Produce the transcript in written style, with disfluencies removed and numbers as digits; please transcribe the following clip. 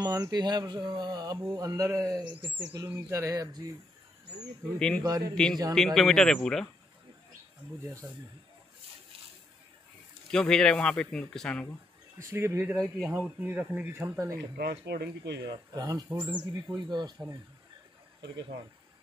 मानते हैं। अब वो अंदर कितने किलोमीटर है अब जी, 3 किलोमीटर है पूरा। अब वो जैसा भी है। क्यों भेज रहे हैं वहाँ पे इतने किसानों को? इसलिए भेज रहा है कि यहाँ उतनी रखने की क्षमता नहीं है। ट्रांसपोर्टिंग की कोई व्यवस्था, ट्रांसपोर्टिंग की भी कोई व्यवस्था नहीं है। किसान।